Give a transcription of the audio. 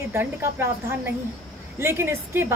दंड का प्रावधान नहीं है, लेकिन इसके।